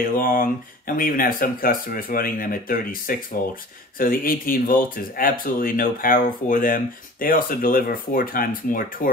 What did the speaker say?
Long, and we even have some customers running them at 36 volts. So the 18 volts is absolutely no power for them. They also deliver 4 times more torque.